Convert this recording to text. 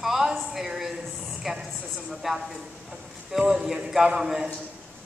Because there is skepticism about the ability of government